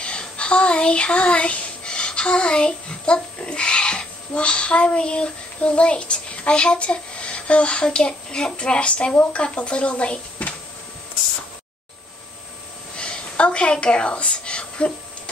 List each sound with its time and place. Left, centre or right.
0.0 s child singing: left
9.3 s speech: left
12.9 s a sound: left